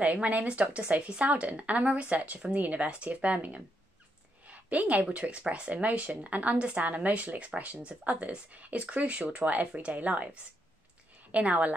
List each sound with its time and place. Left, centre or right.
0.0 s a woman's voice: right